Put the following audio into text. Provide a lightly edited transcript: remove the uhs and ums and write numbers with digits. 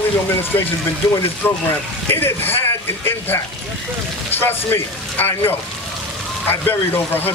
Administration has been doing this program. It has had an impact. Trust me, I know. I buried over 100.